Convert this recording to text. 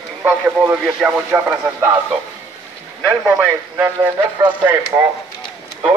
In qualche modo vi abbiamo già presentato. Nel frattempo.